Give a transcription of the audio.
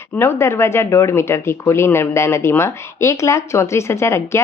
નવ દરવાજા 1.5 મીટરથી ખોલી નર્મદા નદીમાં 1,34,011.